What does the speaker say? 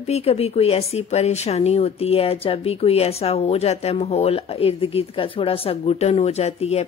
कभी कभी कोई ऐसी परेशानी होती है, जब भी कोई ऐसा हो जाता है माहौल इर्द गिर्द का, थोड़ा सा घुटन हो जाती है।